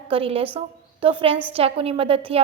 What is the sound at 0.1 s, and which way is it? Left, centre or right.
A woman's voice, right.